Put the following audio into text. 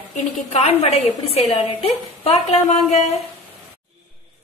இன்னைக்கு கார்ன் வடை எப்படி செய்யலான்னுட்டு பார்க்கலாம் வாங்க.